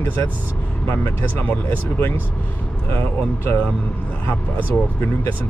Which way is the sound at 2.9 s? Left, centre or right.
Left.